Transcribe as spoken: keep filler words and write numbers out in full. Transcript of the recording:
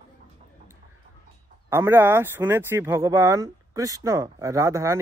আমরা শুনেছি ভগবান কৃষ্ণ রাধারানী।